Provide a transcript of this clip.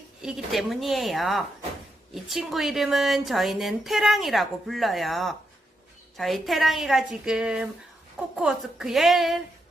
이기 때문이에요. 이 친구 이름은 저희는 태랑이라고 불러요. 저희 태랑이가 지금 코코스크의